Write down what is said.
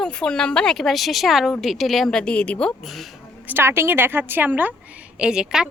Phone number একেবারে শেষে আরও ডিটেলে আমরা দিয়ে দিব। স্টার্টিংয়ে দেখাচ্ছি আমরা এই যে কাট।